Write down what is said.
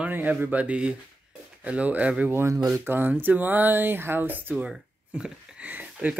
Morning, everybody. Hello everyone. Welcome to my house tour. Welcome.